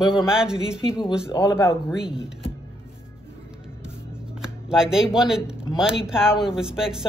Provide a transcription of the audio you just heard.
But remind you, these people was all about greed. Like, they wanted money, power, and respect.